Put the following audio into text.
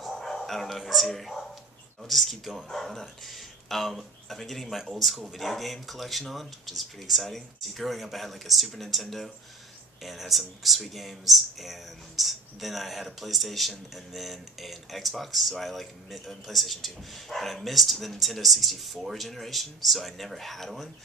I don't know who's here. I'll just keep going. Why not? I've been getting my old school video game collection on, which is pretty exciting. See, growing up, I had like a Super Nintendo and had some sweet games, and then I had a PlayStation and then an Xbox, so I like PlayStation 2. But I missed the Nintendo 64 generation, so I never had one.